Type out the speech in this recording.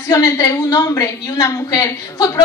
Entre un hombre y una mujer. Fue